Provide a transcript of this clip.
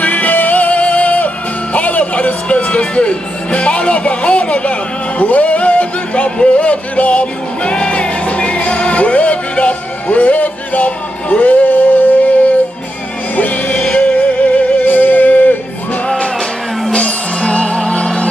All over this place this day. All over, all over. Wave it up, wave it up. Wave it up, wave it up, wave.